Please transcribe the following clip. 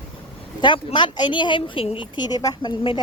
ถ้ามัดไอ้นี่ให้ขิงอีกทีได้ปะมันไม่ได้